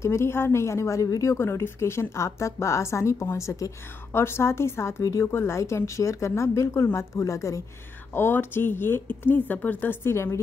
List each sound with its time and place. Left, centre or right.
0.0 s a woman's voice: left
4.1 s a woman's voice: left
8.1 s a woman's voice: left